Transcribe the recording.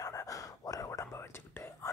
ஒரு உடம்பை வச்சுக்கிட்டு.